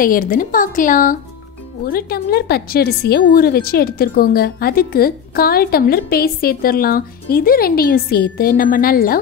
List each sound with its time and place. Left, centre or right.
0.0 s a woman's voice: left